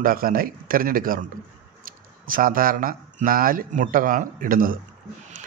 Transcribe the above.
ഉണ്ടാക്കാനായി തിരഞ്ഞെടുക്കാറുണ്ട്. സാധാരണ 4 മുട്ടകളാണ് ഇടുന്നത്.